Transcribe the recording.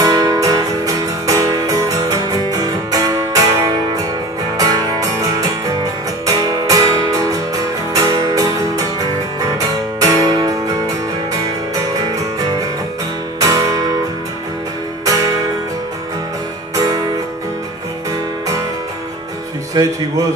She said she was